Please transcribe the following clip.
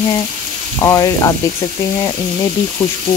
हैं और आप देख सकते हैं इनमें भी खुशबू।